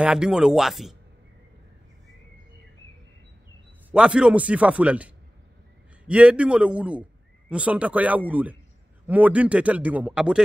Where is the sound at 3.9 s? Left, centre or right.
Centre.